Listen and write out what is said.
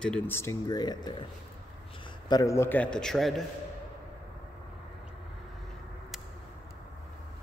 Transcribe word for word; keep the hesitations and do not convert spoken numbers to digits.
And Stingray it there. Better look at the tread.